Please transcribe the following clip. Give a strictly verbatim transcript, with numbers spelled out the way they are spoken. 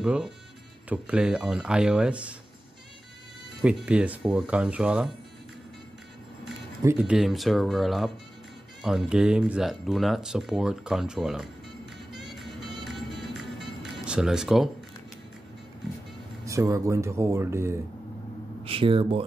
To play on iOS with P S four controller with the GameSir World app on games that do not support controller. So let's go. So we're going to hold the share button.